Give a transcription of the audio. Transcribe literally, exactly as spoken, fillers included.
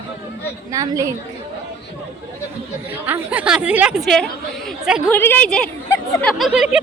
নাম লিঙ্ক। আমার হাসি লাগছে, সে ঘুরে যাইছে।